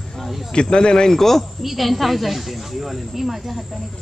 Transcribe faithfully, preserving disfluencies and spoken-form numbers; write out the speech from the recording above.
कितना देना इनको? मी टेन थाउजंड. मी माझ्या हाताने.